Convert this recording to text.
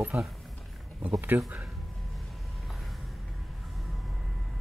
Ha, cốp trước.